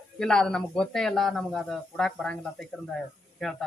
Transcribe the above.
ಇಲ್ಲ, ಅದು ನಮ್ಗೆ ಗೊತ್ತೇ ಇಲ್ಲ, ನಮ್ಗೆ ಅದು ಕೊಡಾಕ್ ಬರಂಗಿಲ್ಲ ಅಂತ ಹೇಳ್ತಾರೆ.